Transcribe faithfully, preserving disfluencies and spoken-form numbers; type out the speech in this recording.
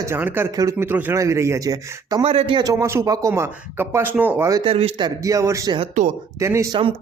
જાણકાર ખેડૂત મિત્રો જણાવી રહ્યા છે. તમારે ત્યાં ચોમાસું પાકોમાં કપાસનો વાવેતર વિસ્તાર ગયા વર્ષે હતો તેની સમ.